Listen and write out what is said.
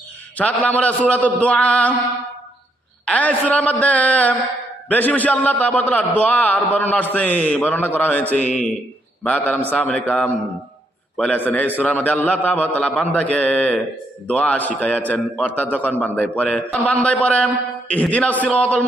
7 নম্বরে সূরাতুদ দুআ। এই সূরার মধ্যে বেশি বেশি আল্লাহ তাআলার দোয়ার বর্ণনা আসছে, বর্ণনা করা হয়েছে। বা তারাম সামনে কাম বলেছেন, এই সূরার মধ্যে আল্লাহ তাআলা বান্দাকে দোয়া শিখাইয়াছেন। অর্থাৎ যখন বান্দায় পড়ে ইহদিনাস সিরাতাল।